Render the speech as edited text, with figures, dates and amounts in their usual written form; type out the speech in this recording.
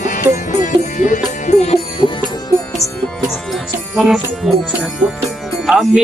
আমি।